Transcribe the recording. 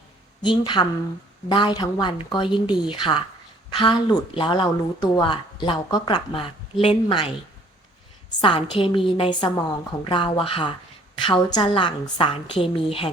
ยิ่งทำได้ทั้งวันก็ยิ่งดีค่ะ ถ้าหลุดแล้วเรารู้ตัว เราก็กลับมาเล่นใหม่ สารเคมีในสมองของเราอะค่ะ เขาจะหลั่งสารเคมีแห่ง